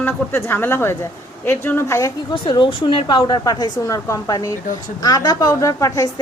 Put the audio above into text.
করতে ঝামেলা হয়ে যায়। এর জন্য ভাইয়া কি করছে, রসুনের পাউডার পাঠাইছে ওনার কোম্পানি, আদা পাউডার পাঠাইছে।